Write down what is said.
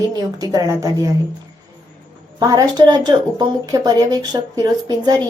नियुक्ती करण्यात आली आहे. महाराष्ट्र राज्य उपमुख्य पर्यवेक्षक फिरोज पिंजारी.